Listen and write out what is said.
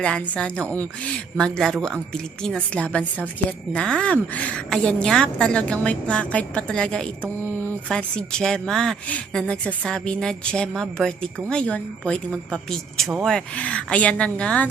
Galanza noong maglaro ang Pilipinas laban sa Vietnam. Ayan nga, talagang may placard pa talaga itong fancy Gemma na nagsasabi na, "Gemma, birthday ko ngayon, pwede magpa-picture." Ayan na nga.